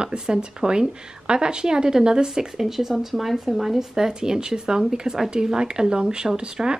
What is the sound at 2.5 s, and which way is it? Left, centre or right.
Speech, centre.